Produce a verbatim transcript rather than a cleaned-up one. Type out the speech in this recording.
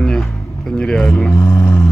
Не, это нереально.